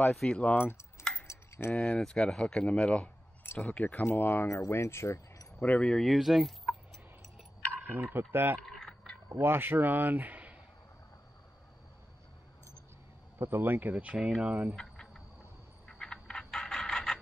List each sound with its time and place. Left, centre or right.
0.0 s speech: centre
0.3 s speech: left
1.2 s cutlery: left
1.7 s speech: centre; by 4.6 s left
4.6 s speech: left
5.6 s speech: left
6.0 s speech: centre
7.9 s speech: right
8.6 s a sound: centre
9.4 s speech: right
13.4 s speech: right
14.1 s speech: centre
14.8 s a sound: centre